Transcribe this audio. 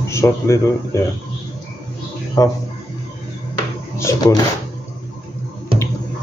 Salt little, yeah, half spoon.